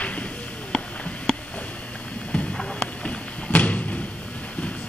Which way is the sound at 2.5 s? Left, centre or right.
Centre.